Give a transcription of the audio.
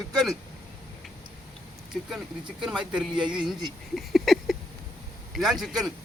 Chicken chicken, இது chicken மாதிரி தெரியலையா? இது இஞ்சி, இதுதான் சிக்கனு.